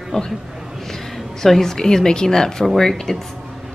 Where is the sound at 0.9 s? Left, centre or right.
Centre.